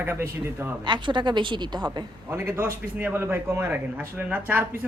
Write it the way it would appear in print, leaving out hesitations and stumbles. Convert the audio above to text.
টাকা বেশি দিতে হবে। 100 টাকা বেশি দিতে হবে। অনেকে 10 পিস নিয়ে বলে ভাই কমায় রাখেন, আসলে না, 4 পিস।